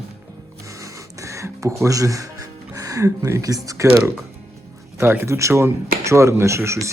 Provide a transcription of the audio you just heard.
Похоже на якийсь цукерок. Так, і тут ще вон чорне ще щось.